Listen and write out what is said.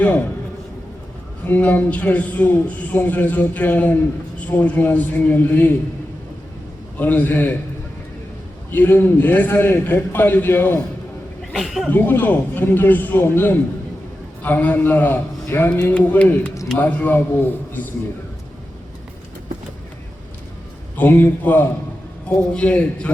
흥남 철수 수송선에서 태어난 소중한 생명들이 어느새 74살의 백발이 되어 누구도 흔들 수 없는 강한 나라 대한민국을 마주하고 있습니다. 독립과 호국의